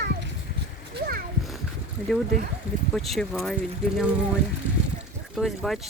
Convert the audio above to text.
Люди відпочивають біля моря. Хтось, бачите,